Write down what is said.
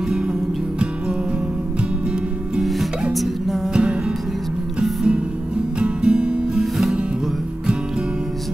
Behind your wall, it did not please me to fool. What could easily